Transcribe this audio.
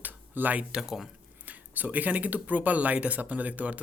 লাইটটা কম। সো এখানে কিন্তু প্রপার লাইট আছে, আপনারা দেখতে পারতেছেন।